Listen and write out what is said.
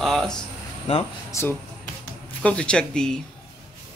Hours now. So I've come to check the